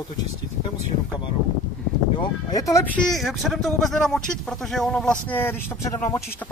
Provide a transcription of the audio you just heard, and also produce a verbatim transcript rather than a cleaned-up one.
To čistit, nemusíš jenom kamarou. Jo? A je to lepší předem to vůbec nenamočit, protože ono vlastně, když to předem namočíš, to